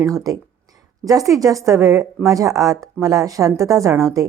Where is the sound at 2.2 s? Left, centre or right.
Right.